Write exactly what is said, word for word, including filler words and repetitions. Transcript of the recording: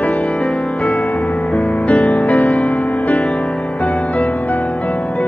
(no speech)